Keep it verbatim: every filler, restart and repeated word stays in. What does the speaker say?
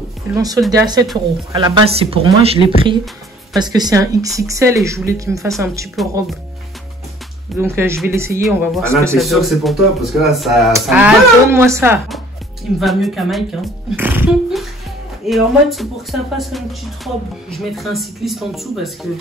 Ils l'ont soldé à sept euros. À la base, c'est pour moi, je l'ai pris parce que c'est un X X L et je voulais qu'il me fasse un petit peu robe. Donc, euh, je vais l'essayer, on va voir ce que ça Ah non, t'es sûr que c'est pour toi? Parce que là, ça... ça Ah, donne-moi ça. Il me va mieux qu'à Mike, hein. Et en mode, c'est pour que ça fasse une petite robe. Je mettrai un cycliste en dessous parce que...